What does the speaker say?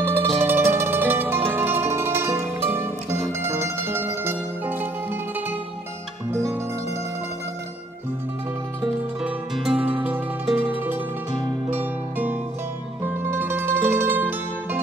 (no speech)